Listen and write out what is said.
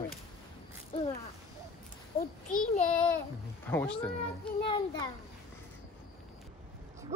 うん、大きいね。いっぱい落ちてるね。友達なんだ。